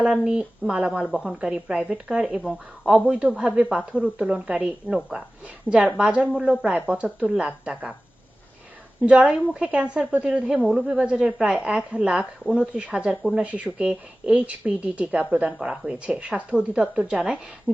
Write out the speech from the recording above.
জ্বালানি মালামাল বহনকারী প্রাইভেট কার এবং অবৈধভাবে পাথর উত্তোলনকারী নৌকা, যার বাজার মূল্য প্রায় ৭৫ লাখ টাকা। জরায়ুমুখে ক্যান্সার প্রতিরোধে মৌলভীবাজারের প্রায় ১,২৯,০০০ কন্যা শিশুকে HPD টিকা প্রদান করা হয়েছে। স্বাস্থ্য অধিদপ্তর জানায়,